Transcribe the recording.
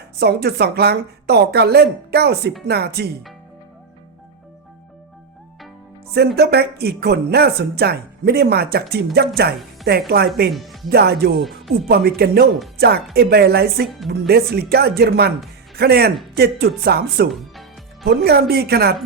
2.2 ครั้งต่อการเล่น 90 นาที เซนเตอร์แบ็กอีกคนน่าสนใจไม่ได้มาจากทีมยักษ์ใหญ่แต่กลายเป็นดาโย อุปาเมกาโนจากเอเบไลซิกบุนเดสลีกาเยอรมัน คะแนน 7.30 ผลงานดีขนาด